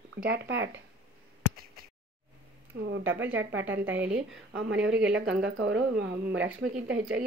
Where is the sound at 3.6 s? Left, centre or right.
Centre.